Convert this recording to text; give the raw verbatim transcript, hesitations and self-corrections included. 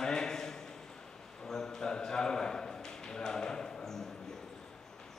X વત્તા ચાર Y બરાબર પંદર.